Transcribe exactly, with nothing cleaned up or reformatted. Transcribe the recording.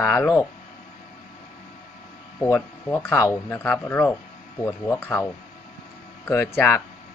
าโรค ปวดหัวเข่านะครับโรคปวดหัวเข่า เกิดจาก